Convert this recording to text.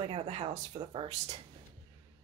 Going out of the house for the first.